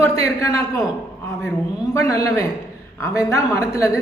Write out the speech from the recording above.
ஒருத்தன் இருக்கானாக்கும், அவன் ரொம்ப நல்லவன், அவன் தான் மரத்துல